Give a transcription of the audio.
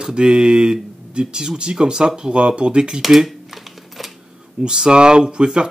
Des petits outils comme ça pour déclipper. Ou ça, vous pouvez faire